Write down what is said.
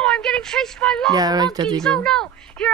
I'm getting chased by lava Yeah, I like that monkeys. video. Oh no! Here.